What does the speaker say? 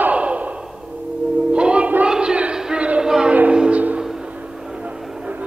Who approaches through the forest?